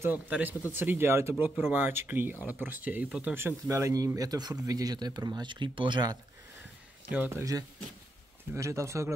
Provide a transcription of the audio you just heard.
Tady jsme to celý dělali, to bylo promáčklý, ale prostě i po tom všem tmelením je to furt vidět, že to je promáčklý pořád. Jo, takže ty dveře tam jsou takhle.